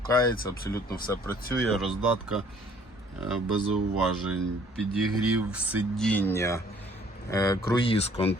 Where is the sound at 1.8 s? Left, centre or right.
Centre.